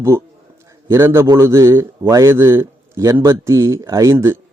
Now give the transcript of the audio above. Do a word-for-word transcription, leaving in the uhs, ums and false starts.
இறந்த பொழுது வயது எண்பத்தி ஐந்து.